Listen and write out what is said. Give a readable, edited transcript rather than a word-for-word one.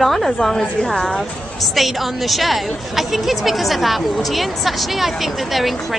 On as long as you have? Stayed on the show. I think it's because of our audience, actually. I think that they're incredibly